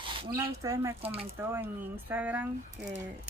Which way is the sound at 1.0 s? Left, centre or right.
Right.